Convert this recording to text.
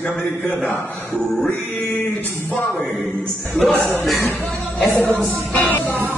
Americana, Ritchie Valens. Essa é pra você.